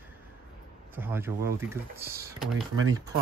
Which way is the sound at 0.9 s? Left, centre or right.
Centre.